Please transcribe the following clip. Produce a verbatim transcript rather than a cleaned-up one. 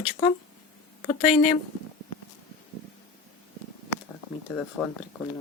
Потайним. Так, мій телефон прикольно.